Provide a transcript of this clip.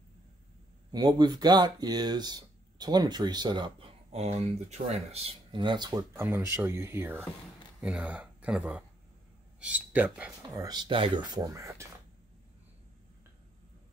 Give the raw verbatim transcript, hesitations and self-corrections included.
And what we've got is telemetry set up on the Taranis, and that's what I'm gonna show you here in a kind of a step or a stagger format.